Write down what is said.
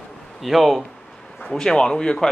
以后无线网络越快。